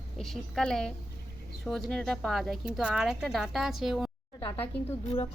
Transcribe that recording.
এই শীতকালে সজনে ডাঁটা পাওয়া যায়, কিন্তু আর একটা ডাঁটা আছে, ডাঁটা কিন্তু দু রকম।